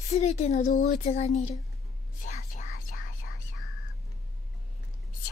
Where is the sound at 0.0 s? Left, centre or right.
Left.